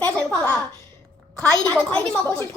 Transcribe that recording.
배고파. 과일이 먹고 싶어.